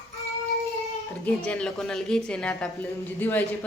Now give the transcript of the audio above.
तर घेत ज्यांना कोणाला घ्यायचं आहे ना, आता आपलं म्हणजे दिवाळीचे.